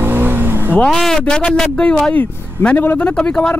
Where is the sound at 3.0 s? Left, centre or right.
Centre.